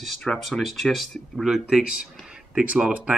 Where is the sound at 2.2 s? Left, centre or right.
Centre.